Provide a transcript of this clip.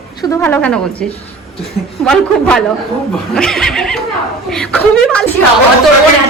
শুধু ভালো কেন বলছিস? বল খুব ভালো, খুবই ভালো। তোর।